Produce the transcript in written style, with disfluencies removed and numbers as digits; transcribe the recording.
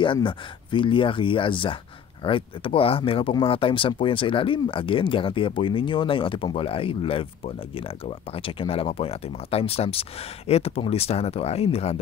Villariaza. Alright, ito po meron pong mga timestamp po yan sa ilalim. Again, garantiya po ninyo na yung ating pong bola ay live po na ginagawa. Pakicheck nyo na lamang po yung ating mga timestamps. Ito pong listahan na to ay nirandom.